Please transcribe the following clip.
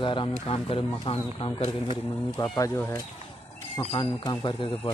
वगैरह में काम करे, मकान में काम करके मेरे मम्मी पापा जो है मकान में काम कर करके।